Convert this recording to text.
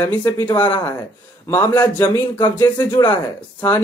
से पिटवा रहा है। मामला जमीन कब्जे से जुड़ा है। स्थानीय।